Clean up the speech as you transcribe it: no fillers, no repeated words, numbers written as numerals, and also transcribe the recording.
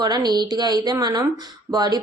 కూడా నీట్గా అయితే మనం బాడీ.